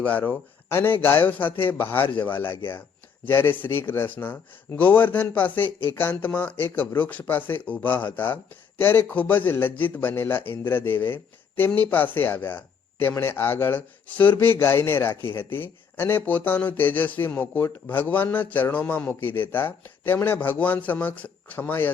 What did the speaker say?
પરિવારો અને ગાયો સાથે બહાર જવા લાગ્યા. જ્યારે શ્રી કૃષ્ણ ગોવર્ધન પાસે એકાંતમાં એક વૃક્ષ પાસે ઊભા હતા, ત્યારે ખૂબ જ લજ્જિત બનેલા ઇન્દ્રદેવે તેમની પાસે આવ્યા. તેમણે આગળ સુરભી ગાયને રાખી હતી અને પોતાનું તેજસ્વી મુકુટ ભગવાનના ચરણોમાં મૂકી દેતા તેમણે ભગવાન સમક્ષ ક્ષમા.